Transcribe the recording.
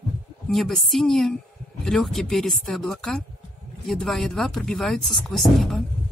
Небо синее, легкие перистые облака едва-едва пробиваются сквозь небо.